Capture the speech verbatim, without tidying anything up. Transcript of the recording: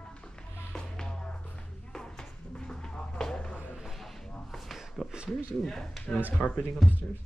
Go upstairs. Ooh, nice carpeting upstairs.